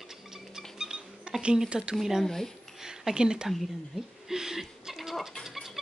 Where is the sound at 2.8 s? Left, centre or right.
Centre.